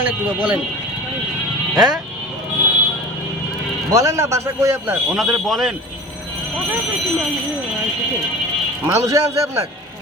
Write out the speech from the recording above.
একটু বলেন। হ্যাঁ বলেন না, বাসা কই আপনার? ওনাদের বলেন। মানুষে আনছে আপনার?